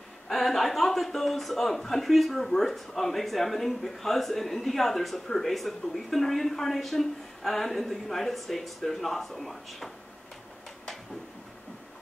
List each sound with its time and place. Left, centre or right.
0.3 s a man's voice: centre